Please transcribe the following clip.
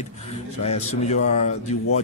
So I assume you watch.